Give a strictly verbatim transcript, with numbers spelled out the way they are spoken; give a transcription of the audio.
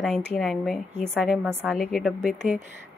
Ninety nine में। ये सारे मसाले के डब्बे थे।